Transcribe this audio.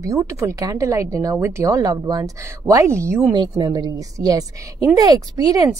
Beautiful candlelight dinner with your loved ones while you make memories. Yes, இந்த experience.